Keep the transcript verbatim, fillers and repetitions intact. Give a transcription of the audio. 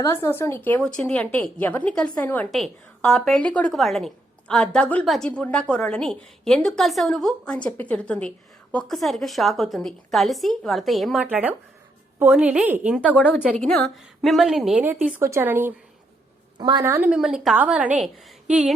కలవాల్సిన అవసరం నీకేమొచ్చింది అంటే, ఎవరిని కలిశాను అంటే ఆ పెళ్లి కొడుకు వాళ్ళని, ఆ దగుల్ బాజీ బుండా కోరోళ్ళని ఎందుకు కలిసావు నువ్వు అని చెప్పి తిడుతుంది. ఒక్కసారిగా షాక్ అవుతుంది. కలిసి వాళ్ళతో ఏం మాట్లాడావు? పోనీలే, ఇంత గొడవ జరిగినా మిమ్మల్ని నేనే తీసుకొచ్చానని, మా నాన్న మిమ్మల్ని కావాలనే ఈ.